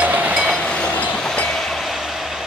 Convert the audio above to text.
(no speech)